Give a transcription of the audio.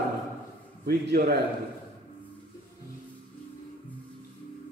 Luigi Orelli.